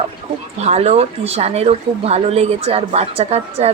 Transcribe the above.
খুব ভালো, তিশানেরও খুব ভালো লেগেছে। আর বাচ্চা কাচ্চা।